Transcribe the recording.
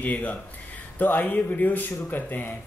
तो आइए वीडियो शुरू करते हैं।